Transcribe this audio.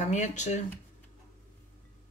Mieczy.